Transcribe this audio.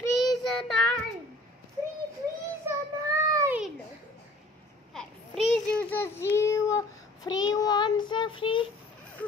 Threes are 9. 3 threes are 9. 3 zeros are 0. 3 ones are 3.